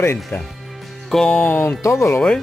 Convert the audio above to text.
Con todo, ¿lo ves?